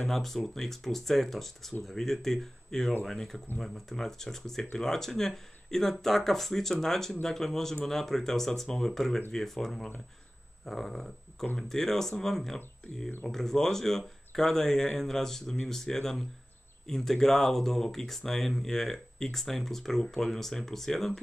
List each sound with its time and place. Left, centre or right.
0.1 s speech: centre
10.6 s a sound: centre
11.5 s speech: centre